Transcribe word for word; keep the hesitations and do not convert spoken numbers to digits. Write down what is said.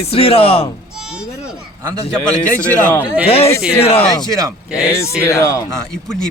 శ్రీరామ్. అందరూ చెప్పాలి, జై శ్రీరామ్. జై శ్రీరామ్. జై శ్రీరామ్. జై శ్రీరామ్. ఆ, ఇప్పుడు నీ.